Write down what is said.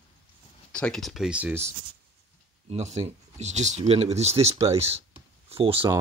Take it to pieces. Nothing. It's just you end up with this base, four sides.